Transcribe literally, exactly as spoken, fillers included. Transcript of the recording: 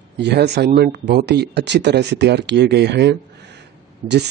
यह असाइनमेंट बहुत ही अच्छी तरह से तैयार किए गए हैं, जिस।